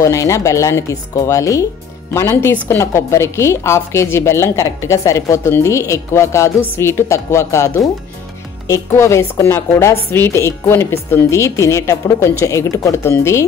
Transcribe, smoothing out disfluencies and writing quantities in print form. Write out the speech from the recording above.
నైనా బెల్లాన్ని తీసుకోవాలి. మనం తీసుకున్న కొబ్బరికి హాఫ్ కేజీ బెల్లం కరెక్ట్గా సరిపోతుంది. ఎక్కువ కాదు, స్వీటు తక్కువ కాదు. ఎక్కువ వేసుకున్నా కూడా స్వీట్ ఎక్కువ అనిపిస్తుంది, తినేటప్పుడు కొంచెం ఎగుటు కొడుతుంది.